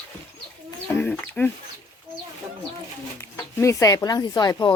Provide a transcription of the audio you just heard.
มีแสบกำลังสิซอยพอ